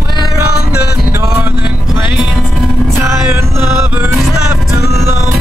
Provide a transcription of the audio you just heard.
Somewhere on the northern plains, tired lovers left alone.